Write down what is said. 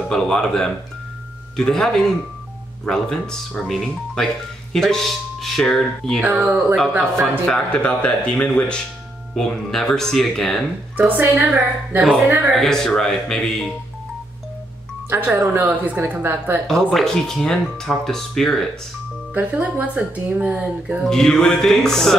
But a lot of them, do they have any relevance or meaning? Like, he just shared, you know, a fun fact about that demon, which we'll never see again. Don't say never. Never say never. I guess you're right. Maybe. Actually, I don't know if he's going to come back, but... Oh, but he can talk to spirits. But I feel like once a demon goes... You would think so.